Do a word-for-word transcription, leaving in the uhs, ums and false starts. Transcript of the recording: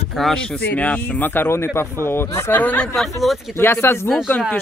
Кашу с мясом, макароны по-флотски. Макароны по-флотски. Я со звуком.